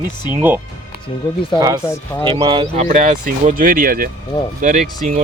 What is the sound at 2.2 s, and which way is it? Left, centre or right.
Speech, centre.